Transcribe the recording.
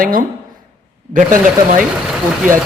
ഘട്ടം ഘട്ടമായി പൂർത്തിയാക്കി.